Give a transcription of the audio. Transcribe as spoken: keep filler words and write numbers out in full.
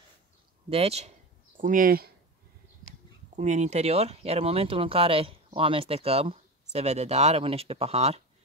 Deci, cum e, cum e în interior, iar în momentul în care o amestecăm, se vede, da, rămâne și pe pahar.